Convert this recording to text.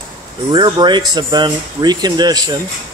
The rear brakes have been reconditioned.